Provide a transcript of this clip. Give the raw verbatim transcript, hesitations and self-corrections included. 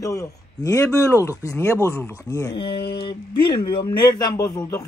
Yok. Niye böyle olduk biz? Niye bozulduk? Niye? Ee, bilmiyorum nereden bozulduk.